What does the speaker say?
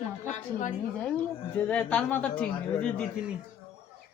মাথা ঠিক নেই যাই বলো। যে যায় তার মাথা ঠিক নেই, ওই যে দিতিনি।